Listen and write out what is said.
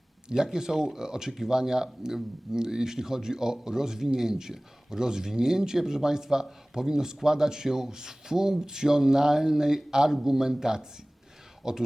Jakie są oczekiwania, jeśli chodzi o rozwinięcie? Rozwinięcie, proszę Państwa, powinno składać się z funkcjonalnej argumentacji. Otóż